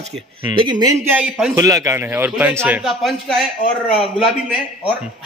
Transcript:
के। लेकिन मेन क्या है, ये पंच खुला कान है और पंच है का, पंच का है और गुलाबी में और।